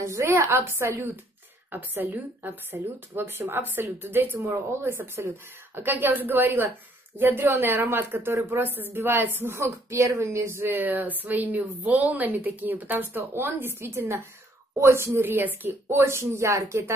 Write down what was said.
Же Absolute. Absolute, Absolute, в общем, Absolute. Today, tomorrow, always Absolute. Как я уже говорила, ядреный аромат, который просто сбивает с ног первыми же своими волнами такими, потому что он действительно очень резкий, очень яркий. Это